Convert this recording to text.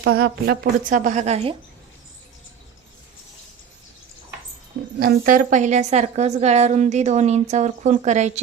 पहा, आपला पुढचा भाग आहे. नंतर पहिल्यासारखंच गळा रुंदी 2 इंचावर खून करायची.